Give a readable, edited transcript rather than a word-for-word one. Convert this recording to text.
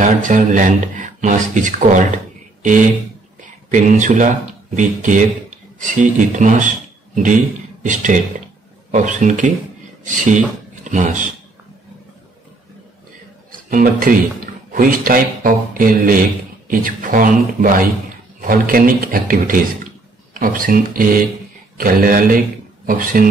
Larger land mass is called A. Peninsula, B. Cape, C. Isthmus, D. Strait. Option কি C. Isthmus. Number 3. Which type of a lake is formed by volcanic activities? Option A. Caldera lake, option